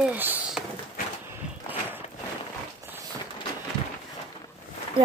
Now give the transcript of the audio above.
This.